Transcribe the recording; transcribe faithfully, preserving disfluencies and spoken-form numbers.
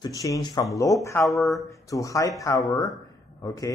to change from low power to high power, okay?